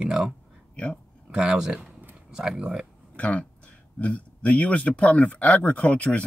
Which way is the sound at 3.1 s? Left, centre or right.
Left.